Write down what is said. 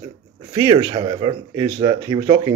Fears, however, is that he was talking